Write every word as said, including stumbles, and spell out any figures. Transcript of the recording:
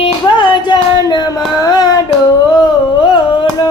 ભજનમાં ડોલો.